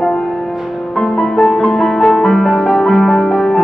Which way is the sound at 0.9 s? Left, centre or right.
Centre.